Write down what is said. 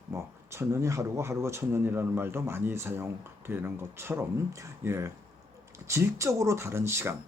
뭐 천년이 하루고 하루가 천년이라는 말도 많이 사용되는 것처럼, 예, 질적으로 다른 시간.